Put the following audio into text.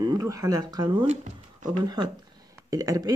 نروح على القانون وبنحط 40.